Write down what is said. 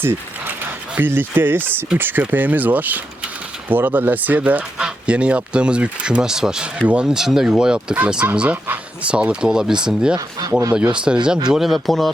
Birlikteyiz. 3 köpeğimiz var. Bu arada Lasi'ye de yeni yaptığımız bir kümes var. Yuvanın içinde yuva yaptık Lasi'mize. Sağlıklı olabilsin diye. Onu da göstereceğim. Johnny ve Pony.